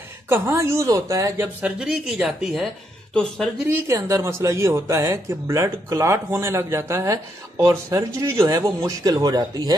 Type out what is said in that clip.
कहाँ यूज होता है? जब सर्जरी की जाती है तो सर्जरी के अंदर मसला ये होता है कि ब्लड क्लॉट होने लग जाता है और सर्जरी जो है वो मुश्किल हो जाती है।